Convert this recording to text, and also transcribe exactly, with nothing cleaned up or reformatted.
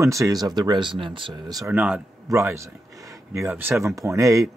Frequencies of the resonances are not rising. You have seven point eight,